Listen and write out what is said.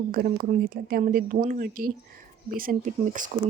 गरम करून घेतला. त्यामध्ये 2 वाटी बेसन पीठ मिक्स करून.